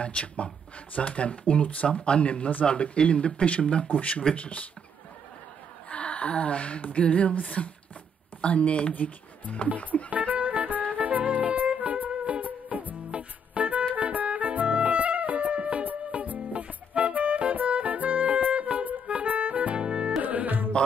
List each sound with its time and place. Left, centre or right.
0.0 s speech: left
5.9 s speech: left
10.0 s music: right
20.2 s music: right